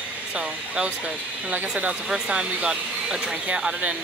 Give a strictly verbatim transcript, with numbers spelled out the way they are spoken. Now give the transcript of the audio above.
So that was good. And like I said, that was the first time we got a drink here other than